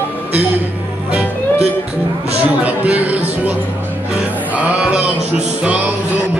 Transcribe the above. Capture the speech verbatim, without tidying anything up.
Et dès que je l'aperçois, alors je sens en